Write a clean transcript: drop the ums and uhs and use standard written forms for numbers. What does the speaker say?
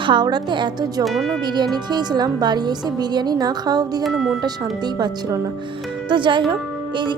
হাওড়াতে এত জঘন্য বিরিয়ানি খেয়েছিলাম, বাড়ি এসে বিরিয়ানি না খাওয়া অবধি যেন মনটা শান্তিই পাচ্ছিল না। তো যাই হোক, এইদিকে।